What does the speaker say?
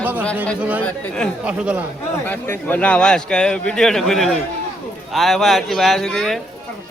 না ভাই, আজকে ভিডিওটা করে লই। আয় ভাই, আছি ভাই, আছে দিলে।